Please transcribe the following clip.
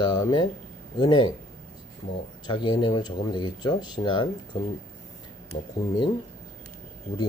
다음에 은행, 뭐 자기 은행을 적으면 되겠죠. 신한, 금, 뭐 국민, 우리.